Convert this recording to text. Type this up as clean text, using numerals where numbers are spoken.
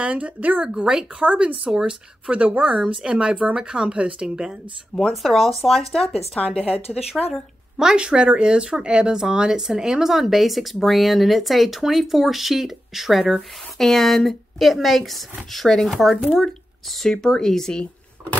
And they're a great carbon source for the worms in my vermicomposting bins. Once they're all sliced up, it's time to head to the shredder. My shredder is from Amazon. It's an AmazonBasics brand, and it's a 24-sheet shredder, and it makes shredding cardboard super easy.